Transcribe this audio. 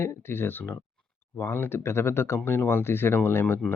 తీసేస్తున్నారు. వాళ్ళని పెద్ద పెద్ద కంపెనీలు వాళ్ళని తీసేయడం వల్ల ఏమవుతుంది?